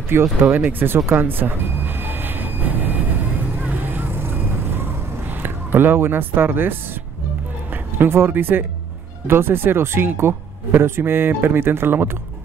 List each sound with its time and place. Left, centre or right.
0.1 s speech: right
0.6 s vehicle: right
5.4 s speech: right